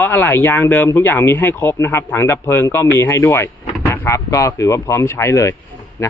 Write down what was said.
อะไหล่ยางเดิมทุกอย่างมีให้ครบนะครับ ถังดับเพลิงก็มีให้ด้วยนะครับ ก็ถือว่าพร้อมใช้เลยนะ